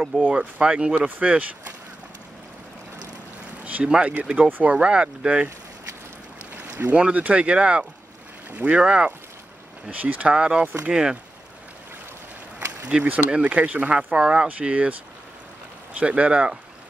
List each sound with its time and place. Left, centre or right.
0.3 s speech: centre
3.6 s speech: right
4.7 s speech: centre
6.9 s speech: right
8.5 s speech: right
8.7 s speech: centre
12.5 s a sound: right
13.3 s speech: centre